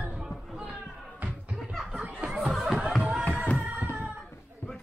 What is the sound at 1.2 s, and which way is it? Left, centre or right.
Music, right.